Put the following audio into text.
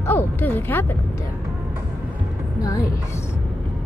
Oh, there's a cabin up there. Nice.